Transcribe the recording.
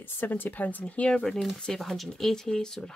It's £70 in here, we're going to save 180, so we're